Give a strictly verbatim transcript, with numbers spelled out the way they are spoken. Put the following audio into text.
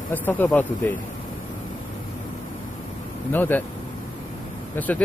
Let's talk about today. You know that yesterday.